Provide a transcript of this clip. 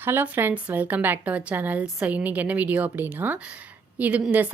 Hello friends, welcome back to our channel. So இன்றைக்கி என்ன video அப்படின்னா, இது இந்த